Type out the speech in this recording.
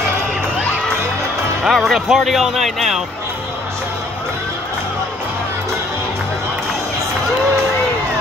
All right, we're going to party all night now.